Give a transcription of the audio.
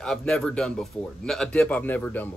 I've never done before. A dip I've never done before.